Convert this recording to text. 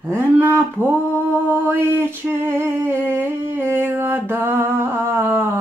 Înapoi ce a dat.